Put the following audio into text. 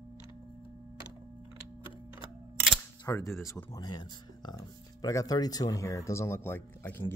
It's hard to do this with one hand. But I got 32 in here. It doesn't look like I can get.